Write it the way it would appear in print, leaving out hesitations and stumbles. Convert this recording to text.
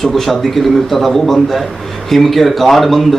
को शादी के लिए मिलता था वो बंद है, हिमकेयर कार्ड बंद है।